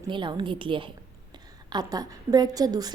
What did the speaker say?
लावून घेतली आहे. आता ब्रेडच्या दुसऱ्या